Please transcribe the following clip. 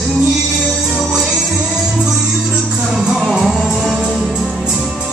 Here waiting for you to come home.